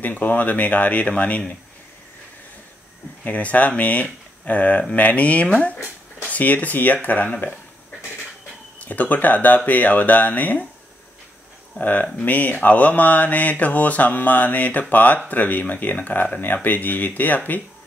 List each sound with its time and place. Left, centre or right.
0.0 s mantra: left
3.3 s mantra: left
8.8 s mantra: left
11.8 s speech: left
12.3 s mantra: left